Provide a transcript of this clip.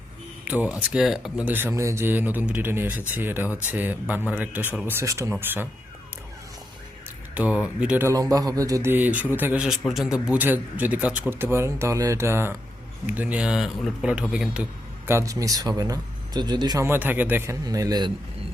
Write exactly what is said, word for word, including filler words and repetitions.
তো আজকে আপনাদের সামনে যে নতুন ভিডিওটা নিয়ে এসেছি, এটা হচ্ছে বানমারার একটা সর্বশ্রেষ্ঠ নকশা। তো ভিডিওটা লম্বা হবে, যদি শুরু থেকে শেষ পর্যন্ত বুঝে যদি কাজ করতে পারেন তাহলে এটা দুনিয়া উলটপালট হবে, কিন্তু কাজ মিস হবে না। তো যদি সময় থাকে দেখেন, নাইলে।